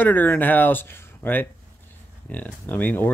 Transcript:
Predator in the house, right? Yeah, I mean, or